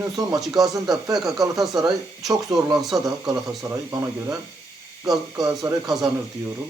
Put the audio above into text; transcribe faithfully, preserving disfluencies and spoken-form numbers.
Son maçı Gaziantep F K Galatasaray, çok zorlansa da Galatasaray bana göre Galatasaray kazanır diyorum.